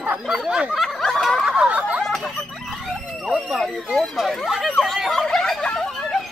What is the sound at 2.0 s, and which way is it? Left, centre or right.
Snicker, centre.